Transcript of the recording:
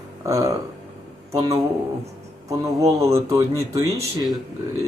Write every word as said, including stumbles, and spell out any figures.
Е, понов- Поневолили то одні, то інші.